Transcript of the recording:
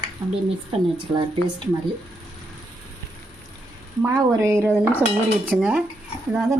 அப்படியே மிக்ஸ் பண்ணி வச்சுக்கலாம், பேஸ்ட் மாதிரி. மாவு ஒரு 20 நிமிஷம் ஊறிடுச்சுங்க. இதை வந்து.